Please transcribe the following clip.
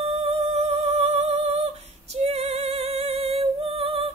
借我。